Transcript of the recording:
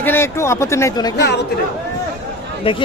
এখানে একটু আপত্তি নাই তো নাকি? আপত্তি নেই। দেখি।